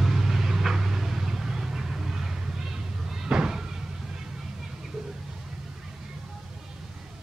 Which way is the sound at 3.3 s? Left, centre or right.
Centre.